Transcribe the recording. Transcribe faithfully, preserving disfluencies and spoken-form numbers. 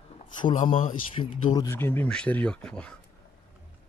Full ama hiçbir doğru düzgün bir müşteri yok. Bak.